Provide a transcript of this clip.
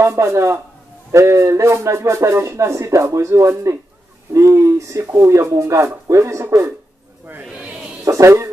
Na leo mnajua tarehe 26 mwezi wa 4 ni siku ya Muungano. Kweli si kweli? Sasa hivi.